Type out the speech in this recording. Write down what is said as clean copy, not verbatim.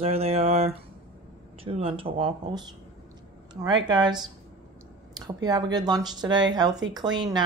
There they are. 2 lentil waffles. All right, guys. Hope you have a good lunch today. Healthy, clean now.